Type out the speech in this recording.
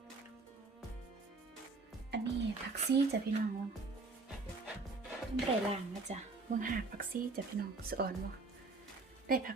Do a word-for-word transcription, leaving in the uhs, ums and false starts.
อันนี้ผักซี่จ้ะพี่น้อง ไม่ได้ล้างนะจ๊ะเบิ่งหากผักซี่จ้ะพี่น้องสะอ่อนบ่ ได้ผัก